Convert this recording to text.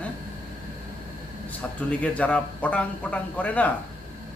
হ্যাঁ, ছাত্রলীগের যারা পটাং পটাং করে না,